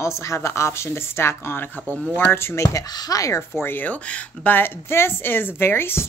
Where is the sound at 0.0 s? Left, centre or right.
Left.